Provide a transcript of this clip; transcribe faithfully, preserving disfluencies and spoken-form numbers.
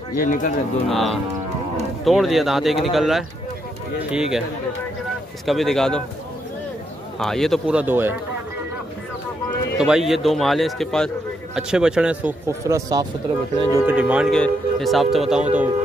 ये निकल रहे दोनों। हाँ, तोड़ दिया दांत, एक निकल रहा है। ठीक है, इसका भी दिखा दो। हाँ, ये तो पूरा दो है। तो भाई ये दो माल हैं इसके पास, अच्छे बछड़े हैं, खूबसूरत साफ़ सुथरे बछड़े हैं, जो कि डिमांड के हिसाब से बताऊँ तो।